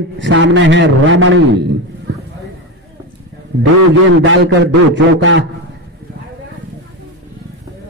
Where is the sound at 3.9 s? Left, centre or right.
Right.